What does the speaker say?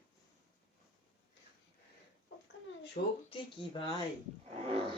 শক্তি কি ভাই?